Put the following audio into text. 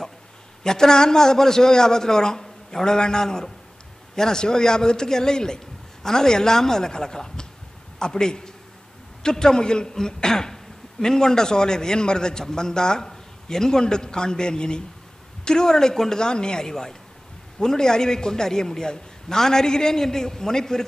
எத்தனை ஆன்மா அதை போல் சிவவியாபகத்தில் வரும்? எவ்வளோ வேணாலும் வரும். ஏன்னா சிவவியாபகத்துக்கு எல்லை இல்லை. அதனால் எல்லாமே அதில் கலக்கலாம். அப்படி துற்றமுகில் மின்கொண்ட சோலை வேன்மருத சம்பந்தா என் கொண்டு காண்பேன் இனி. திருவருளை கொண்டு தான் நீ அறிவாய், உன்னுடைய அறிவை கொண்டு அறிய முடியாது. நான் அறிகிறேன் என்று முனைப்பு.